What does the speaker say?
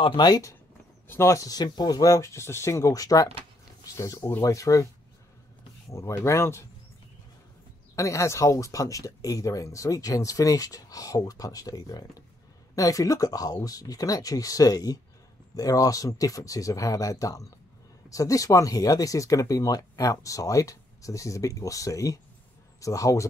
I've made. It's nice and simple as well. It's just a single strap, just goes all the way through, all the way round, and it has holes punched at either end. So each end's finished, holes punched at either end. Now if you look at the holes, you can actually see there are some differences of how they're done. So this one here, this is going to be my outside. So this is a bit you'll see. So the holes are